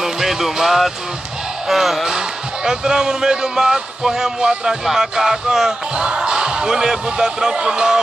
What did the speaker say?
No meio do mato. Entramos no meio do mato, corremos atrás de macaco. O nego tá tranquilão.